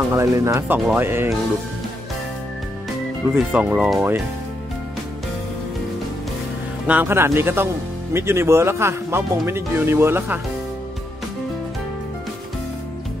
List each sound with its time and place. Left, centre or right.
0.1 s speech: centre
3.3 s speech: centre
6.9 s speech: centre